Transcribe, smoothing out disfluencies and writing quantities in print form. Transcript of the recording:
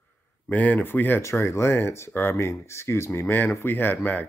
Man, if we had Trey Lance, or I mean, excuse me, man, if we had Mac